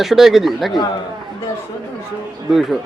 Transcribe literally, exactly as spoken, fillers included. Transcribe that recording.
দেড়শো টাকা কেজি নাকি? দেড়শো, দুইশো। দুইশো।